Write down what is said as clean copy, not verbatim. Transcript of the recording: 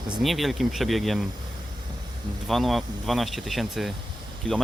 Z niewielkim przebiegiem 12 tysięcy km.